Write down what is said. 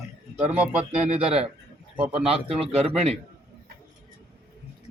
ಧರ್ಮಪತ್ನಿ ಏನಿದ್ದಾರೆ, ಪಾಪ 4 ತಿಂಗಳು ಗರ್ಭಿಣಿ.